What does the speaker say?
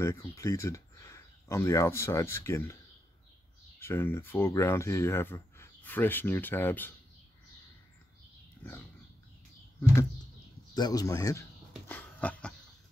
They're completed on the outside skin. So in the foreground here you have fresh new tabs. That was my head.